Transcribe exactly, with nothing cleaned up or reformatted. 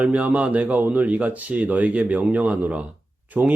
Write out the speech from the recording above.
말미암아 내가 오늘 이같이 너에게 명령하노라. 종이.